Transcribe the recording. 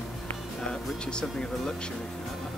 which is something of a luxury.